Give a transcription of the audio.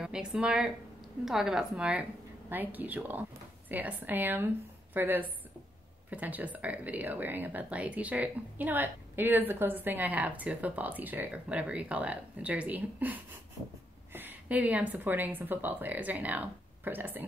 Make some art and talk about some art like usual. So yes, I am, for this pretentious art video, wearing a Bud Light t-shirt. You know what? Maybe that's the closest thing I have to a football t-shirt or whatever you call that, a jersey. Maybe I'm supporting some football players right now protesting.